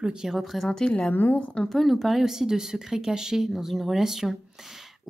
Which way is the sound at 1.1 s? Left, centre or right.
Left.